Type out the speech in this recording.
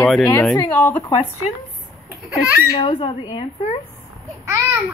Write her name. Answering all the questions because she knows all the answers.